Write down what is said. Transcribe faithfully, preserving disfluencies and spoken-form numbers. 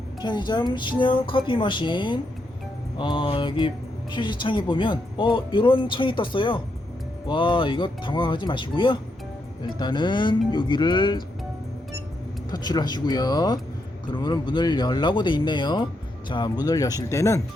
편의점 신형 커피 머신, 어, 여기 표시창에 보면 어, 요런 창이 떴어요. 와, 이거 당황하지 마시고요. 일단은 여기를 터치를 하시고요. 그러면은 문을 열라고 돼 있네요. 자, 문을 여실 때는.